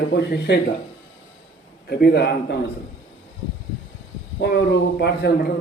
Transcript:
ಒಬ್ಬ ಶಿಷ್ಯ ಇದ್ದ, ಕಬೀರ ಅಂತ ಅವನ ಹೆಸರು. ಒಮ್ಮೆ ಅವರು ಪಾಠಶಾಲೆ ಮಠದ.